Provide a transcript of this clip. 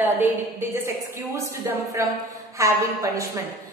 They just excused them from having punishment.